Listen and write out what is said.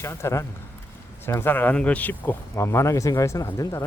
않다라는 거. 세상 살아가는 걸 쉽고 만만하게 생각해서는 안 된다라는.